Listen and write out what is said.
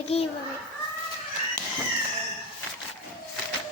Lagi.